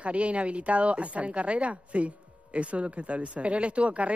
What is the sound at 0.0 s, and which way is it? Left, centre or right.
A woman's voice, right.